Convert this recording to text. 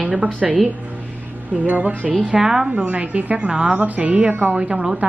Bác sĩ thì vô bác sĩ khám đồ này kia khác nọ, bác sĩ coi trong lỗ tai.